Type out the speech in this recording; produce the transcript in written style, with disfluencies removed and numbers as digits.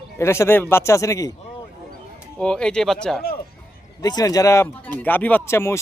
এটার সাথে বাচ্চা আছে নাকি? ও এই যে বাচ্চা দেখছিলেন, যারা গাভী বাচ্চা মহিষ।